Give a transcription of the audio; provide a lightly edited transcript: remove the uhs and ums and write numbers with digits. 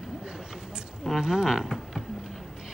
Uh-huh.